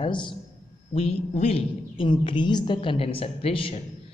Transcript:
As we will increase the condenser pressure,